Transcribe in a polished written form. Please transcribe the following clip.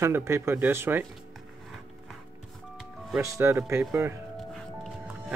Turn the paper this way. Press down the paper.